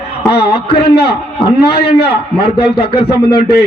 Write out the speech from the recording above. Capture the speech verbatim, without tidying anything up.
ఆ అక్రంగా అన్యాయంగా మరదలతో అక్రమ సంబంధం అంటే.